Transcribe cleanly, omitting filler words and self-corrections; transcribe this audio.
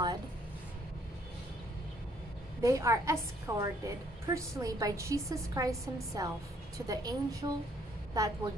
They are escorted personally by Jesus Christ himself to the angel that will